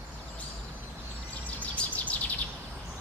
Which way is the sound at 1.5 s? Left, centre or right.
Left.